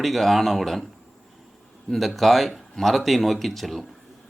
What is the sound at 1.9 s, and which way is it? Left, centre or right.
Speech, centre.